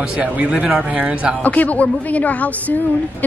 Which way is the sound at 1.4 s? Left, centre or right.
Left.